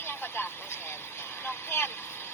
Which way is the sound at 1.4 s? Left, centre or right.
Left.